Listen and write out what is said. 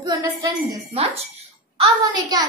You understand this much. अब हमें क्या